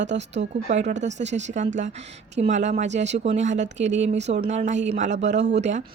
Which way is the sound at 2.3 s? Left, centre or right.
Right.